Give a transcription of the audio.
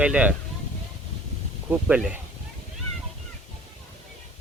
কাইলে, খুব কাইলে।